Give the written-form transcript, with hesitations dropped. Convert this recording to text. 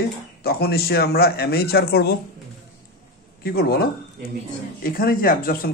তখন এসে আমরা এমএইচআর করব। কি করবো বলো? এখানে যে অ্যাবজর্পশন।